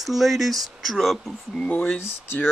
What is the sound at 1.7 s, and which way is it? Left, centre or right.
Speech, left.